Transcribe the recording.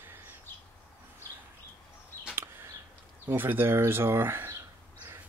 Over there is our